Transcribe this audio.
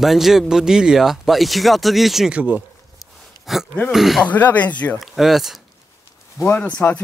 Bence bu değil ya. Bak iki katlı değil çünkü bu. Değil mi? Ahıra benziyor. Evet. Bu arada saati.